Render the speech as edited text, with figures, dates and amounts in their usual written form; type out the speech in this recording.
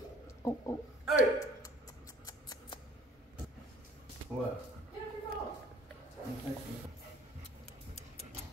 Oh, oh. Hey! What? Get off your phone.